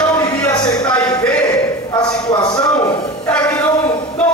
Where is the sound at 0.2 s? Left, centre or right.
Centre.